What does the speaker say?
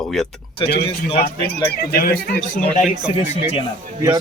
पाहूयात. Searching is not been, like, to be frank, it's not been completed. We are.